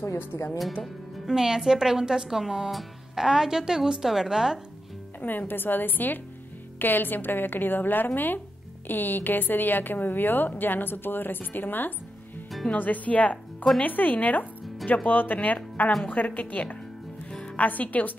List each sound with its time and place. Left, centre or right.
0.3 s speech: left
1.2 s speech: centre
5.2 s a woman's voice: left